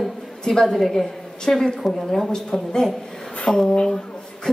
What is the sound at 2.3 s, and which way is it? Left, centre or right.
A woman's voice, left.